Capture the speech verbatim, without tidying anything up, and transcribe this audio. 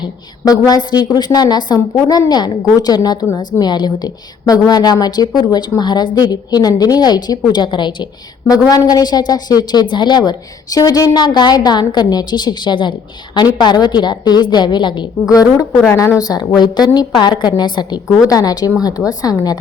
भगवान श्रीकृष्णांना संपूर्ण ज्ञान गोचरणातूनच मिळाले होते. भगवान रामाचे पूर्वज महाराज दिलीप हे नंदिनी गायीची पूजा करायचे. भगवान गणेशाचा शिरच्छेद झाल्यावर शिवजींना गाय दान करण्याची शिक्षा झाली आणि पार्वतीला तेच द्यावे लागले. गरुड पुराणानुसार वैतरणी पार करण्यासाठी गोदानाचे महत्त्व सांगण्यात.